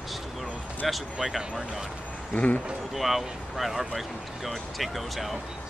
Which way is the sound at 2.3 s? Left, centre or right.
Left.